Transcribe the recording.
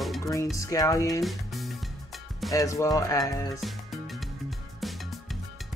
Green scallion, as well as